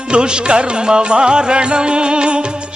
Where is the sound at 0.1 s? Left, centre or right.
Right.